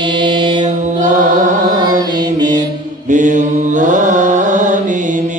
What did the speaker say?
الظالمين بالظالمين.